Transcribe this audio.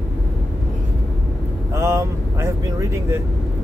I have been reading the